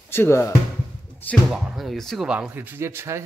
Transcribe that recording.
这个网很有意思，这个网可以直接拆下。